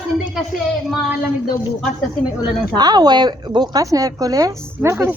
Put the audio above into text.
Hindi kasi malamig daw bukas kasi may ulan ng Sabado. Ah, bukas, Merkules? Merkules.